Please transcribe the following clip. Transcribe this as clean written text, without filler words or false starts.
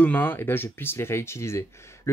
Demain, eh bien, je puisse les réutiliser. Le